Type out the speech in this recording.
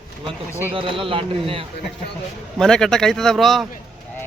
ಇವತ್ತು ಹೋದವರೆಲ್ಲ ಲಾಟ್ರಿನೇ. ಮನೆ ಕಟ್ಟಕ್ಕೆ ಆಯ್ತದ ಬ್ರೋ?